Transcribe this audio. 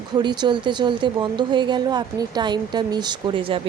ঘড়ি চলতে চলতে বন্ধ হয়ে গেল, আপনি টাইমটা মিস করে যাবেন।